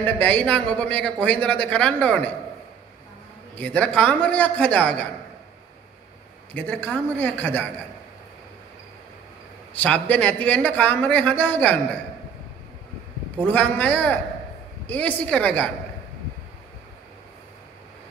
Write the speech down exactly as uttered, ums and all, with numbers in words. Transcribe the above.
බැයි නම් ඔබ මේක කොහින්දලාද කරන්න ඕනේ? ගෙදර කාමරයක් හදාගන්න. ගෙදර කාමරයක් හදාගන්න. ශබ්ද නැති වෙන්න කාමරේ හදාගන්න. පුළුවන් අය ඒසි කරගන්න.